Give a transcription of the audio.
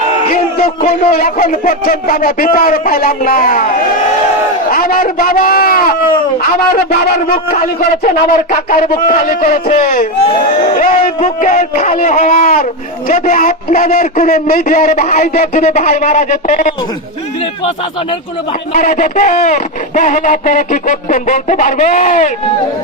কিন্তু কোন এখন পর্যন্ত আমরা বিচার পাইলাম না। আমার বাবার মুখ খালি করেছেন, আমার কাকার মুখ খালি করেছে। এই বুকের খালি হওয়ার যদি আপনাদের কোন মিডিয়ার ভাইদের যদি ভাই মারা যেত, প্রশাসনের কোনো ভাই মারা যেত, তাহলে আপনারা কি করতেন বলতে পারবেন?